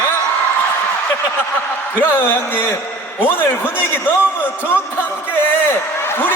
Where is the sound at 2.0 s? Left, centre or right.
Left.